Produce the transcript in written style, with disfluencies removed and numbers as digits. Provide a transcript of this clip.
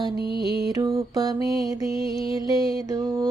నీ రూపమేది లేదు.